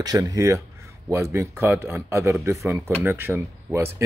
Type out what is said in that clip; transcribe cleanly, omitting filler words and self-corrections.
Here was being cut and other different connection was.